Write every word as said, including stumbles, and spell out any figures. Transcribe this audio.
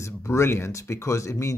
Brilliant because it means